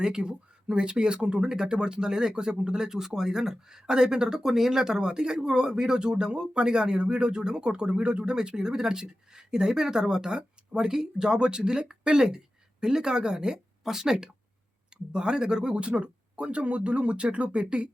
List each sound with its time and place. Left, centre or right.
0.0 s speech: centre